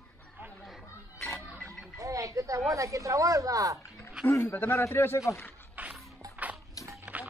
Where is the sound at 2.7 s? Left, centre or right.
Right.